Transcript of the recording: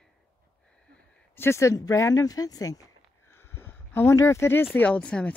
It's just a random fencing. I wonder if it is the old cemetery.